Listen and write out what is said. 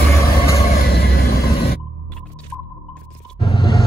(no speech)